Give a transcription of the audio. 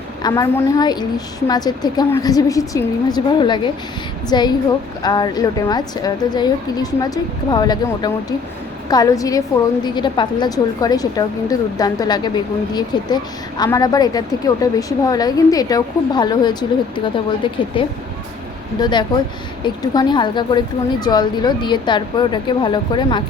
আমার মনে হয় ইলিশ মাছের থেকে আমার কাছে বেশি চিংড়ি মাছ ভালো লাগে। যাই হোক, আর লোটে মাছ। তো যাই হোক, ইলিশ মাছই ভালো লাগে মোটামুটি। কালো জিরে ফোড়ন দিয়ে যেটা পাতলা ঝোল করে সেটাও কিন্তু দুর্দান্ত লাগে বেগুন দিয়ে খেতে। আমার আবার এটার থেকে ওটা বেশি ভালো লাগে, কিন্তু এটাও খুব ভালো হয়েছিল সত্যি কথা বলতে খেতে। তো দেখো একটুখানি হালকা করে একটুখানি জল দিল, দিয়ে তারপর ওটাকে ভালো করে মাখিয়ে।